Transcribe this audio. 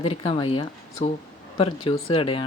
അതിരിക്കാൻ വയ്യ. Super juice കടയാണ്.